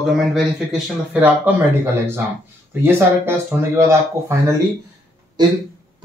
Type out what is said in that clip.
Document verification, फिर आपका medical exam. तो ये सारे टेस्ट होने के बाद आपको फाइनली इन